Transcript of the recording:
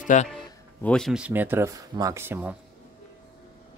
480 метров максимум.